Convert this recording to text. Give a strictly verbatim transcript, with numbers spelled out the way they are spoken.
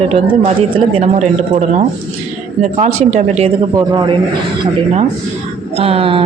வந்து மதியத்தில் தினமும் ரெண்டு போடணும். இந்த கால்சியம் டேப்லெட் எதுக்கு போடுறோம் அப்படின்னு அப்படின்னா.